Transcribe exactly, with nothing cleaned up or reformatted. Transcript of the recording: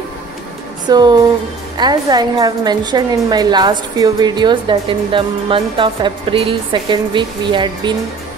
So as I have mentioned in my last few videos that in the month of April second week we had been